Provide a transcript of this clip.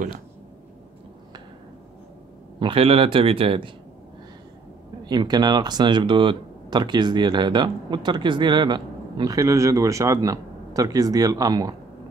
من خلال الثابتة هذه يمكن خصنا نجبدو التركيز ديال هذا والتركيز ديال هذا من خلال الجدول. اش عندنا؟ التركيز ديال A moins.